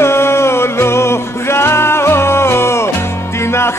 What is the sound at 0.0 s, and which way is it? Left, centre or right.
Music, left.